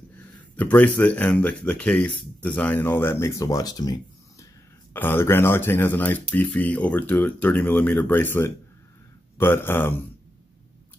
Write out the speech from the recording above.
The bracelet and the case design and all that makes the watch to me. The Grand Octane has a nice beefy over 30 millimeter bracelet, but